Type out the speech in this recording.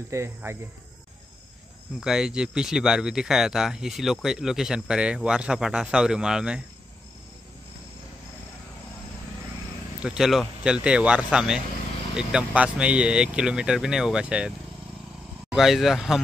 चलते हैं आगे। गाइस ये पिछली बार भी दिखाया था, इसी लोकेशन पर है, वारसा फाटा सावरीमाल में। तो चलो चलते हैं वारसा में, एकदम पास में ही है, 1 किलोमीटर भी नहीं होगा शायद। गाइस हम।